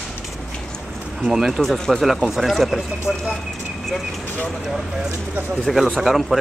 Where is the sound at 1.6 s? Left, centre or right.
Centre.